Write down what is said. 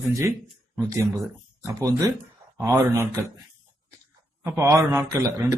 5 150. அப்போ வந்து 6 நாட்கள். அப்போ 6 நாட்கள்ல ரெண்டு.